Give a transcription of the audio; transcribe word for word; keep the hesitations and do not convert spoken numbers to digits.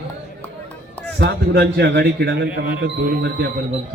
सात गुणांची आघाडी क्रीडांगण क्रमांक दोन वरती आपण बघतो.